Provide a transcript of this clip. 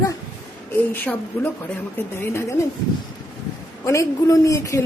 এই সবগুলো করে, আমাকে দেয় না জানেন। অনেকগুলো নিয়ে খেলো।